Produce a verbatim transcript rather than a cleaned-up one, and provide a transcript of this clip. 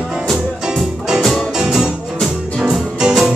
(no speech)